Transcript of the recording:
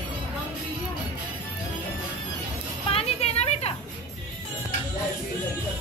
पानी देना बेटा।